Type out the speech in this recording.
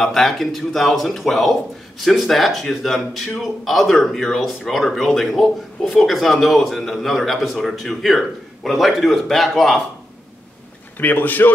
Back in 2012. Since that, she has done two other murals throughout her building, and we'll focus on those in another episode or two here. What I'd like to do is back off to be able to show